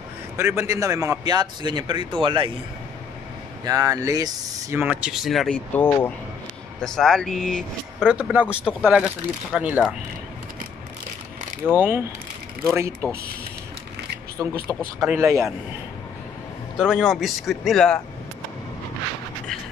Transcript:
Pero ibang tinda may mga Piattos, ganyan. Pero dito wala eh. Yan, Lays, yung mga chips nila rito. Dasali. Pero ito pinagusto ko talaga sa dito sa kanila. Yung Doritos. Gustong gusto ko sa kanila yan. Ito naman yung mga biscuit nila.